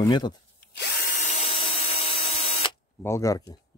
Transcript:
Метод болгарки.